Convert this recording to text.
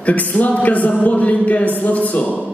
Как сладко за подленькое словцо.